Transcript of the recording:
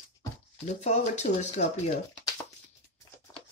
Look forward to it, Scorpio.